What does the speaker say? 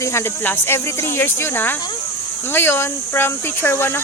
300 plus. Every 3 years yun ha. Ngayon, from teacher 1.